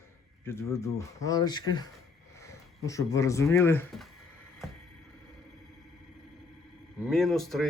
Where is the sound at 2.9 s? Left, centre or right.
Centre.